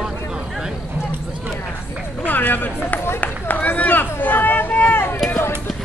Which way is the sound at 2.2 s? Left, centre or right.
Left.